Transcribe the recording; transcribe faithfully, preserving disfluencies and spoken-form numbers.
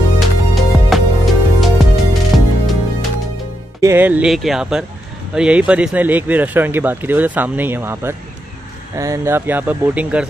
ये है लेक यहाँ पर, और यहीं पर इसने lake view restaurant की बात की थी, वो जो सामने ही है वहाँ पर। एंड आप यहाँ पर बोटिंग कर।